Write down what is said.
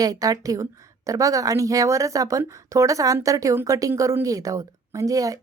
ताट ठेवून. तर बघा, आणि ह्यावरच आपण थोडंसं अंतर ठेवून कटिंग करून घेत आहोत, म्हणजे.